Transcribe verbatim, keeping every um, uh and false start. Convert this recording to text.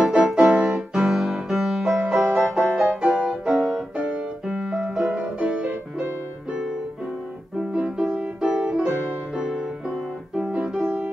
(no speech)